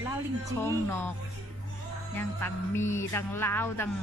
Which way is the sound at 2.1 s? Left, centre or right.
Centre.